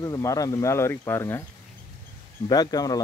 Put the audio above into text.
இந்த மரம் அந்த மேலே வரைக்கும் பாருங்கள். பேக் கேமராவில்.